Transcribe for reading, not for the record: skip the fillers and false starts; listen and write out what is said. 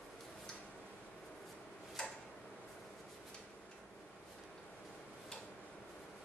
(no speech)